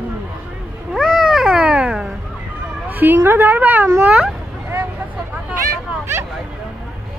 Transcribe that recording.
হ্যাঁ, সিংহ ধরবা আম্মু?